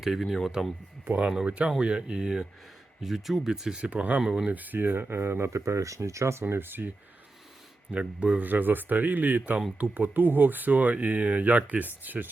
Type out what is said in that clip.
І він його там погано витягує. І YouTube, і ці всі програми, вони всі на теперішній час, вони всі якби вже застарілі, там тупо-туго все, і якість.